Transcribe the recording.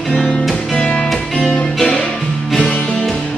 (no speech)